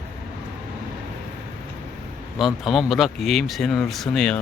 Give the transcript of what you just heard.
Lan tamam bırak yiyeyim senin hırsını ya.